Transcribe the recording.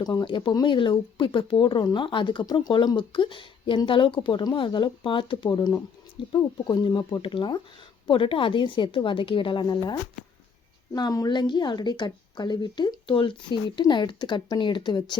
போட்டுக்கோங்க. எப்போவுமே இதில் உப்பு இப்போ போடுறோன்னா அதுக்கப்புறம் குழம்புக்கு எந்த அளவுக்கு போடுறோமோ அந்த அளவுக்கு பார்த்து போடணும். இப்போ உப்பு கொஞ்சமாக போட்டுக்கலாம். போட்டுட்டு அதையும் சேர்த்து வதக்கி விடலாம் நல்லா. நான் முள்ளங்கி ஆல்ரெடி கழுவிட்டு தோல் சீவிட்டு நான் எடுத்து கட் பண்ணி எடுத்து வச்சு.